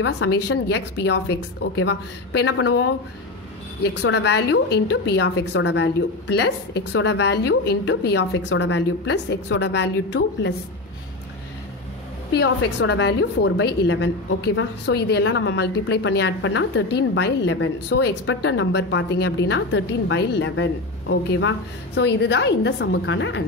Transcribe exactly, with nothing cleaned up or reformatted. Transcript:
Summation X P of X, ஓகேவா? இப்போ என்ன பண்ணுவோம்? எக்ஸோட value into P of எக்ஸோட வேல்யூ ப்ளஸ் எக்ஸோட value into P of எக்ஸோட வேல்யூ ப்ளஸ் எக்ஸோட value two plus P of எக்ஸோட value four by eleven, ஓகேவா? ஸோ இதெல்லாம் நம்ம மல்டிப்ளை பண்ணி ஆட் பண்ணால் thirteen by eleven. So expected number பார்த்தீங்க அப்படின்னா thirteen by eleven, ஓகேவா? ஸோ இதுதான் இந்த சம்முக்கான.